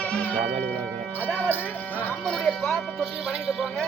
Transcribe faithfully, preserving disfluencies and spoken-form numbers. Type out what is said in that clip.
அதாவது அம்மனுடைய பாதத்தை தொட்டி வணங்கிட்டு போங்க.